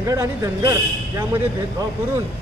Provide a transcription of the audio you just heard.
धनगड आणि धनगर यामध्ये भेदभाव करून.